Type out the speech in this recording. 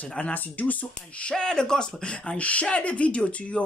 And as you do so, and share the gospel and share the video to your